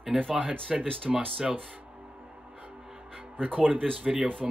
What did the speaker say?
And if I had said this to myself, recorded this video for